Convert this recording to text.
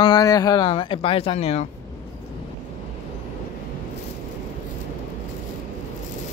刚刚那荷兰113年哦。